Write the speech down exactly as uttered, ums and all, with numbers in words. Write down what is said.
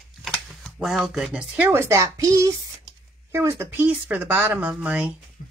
Well, goodness. Here was that piece. Here was the piece for the bottom of my